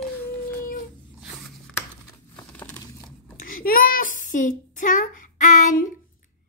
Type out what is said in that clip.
Non, c'est un âne.